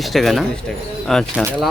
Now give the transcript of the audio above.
টাকা না? আচ্ছা।